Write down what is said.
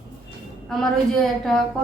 আমার ওই যে একটা।